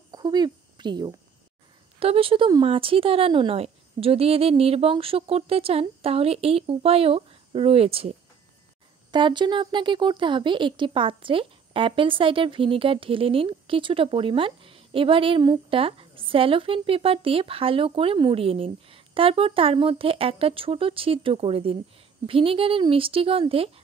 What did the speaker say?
খুবই প্রিয়। তবে শুধু মাছি তাড়ানো নয়, যদি এদের নির্বংশ করতে চান তাহলে এই উপায়ও রয়েছে। তার জন্য আপনাকে করতে হবে, একটি পাত্রে Apple cider vinegar ঢেলে নিন কিছুটা পরিমাণ। এবার এর মুখটা সেলোফেন পেপার দিয়ে ভালো করে মুড়িয়ে নিন। তারপর তার মধ্যে একটা ছোট ছিদ্র করে দিন। ভিনিগারের মিষ্টি গন্ধে।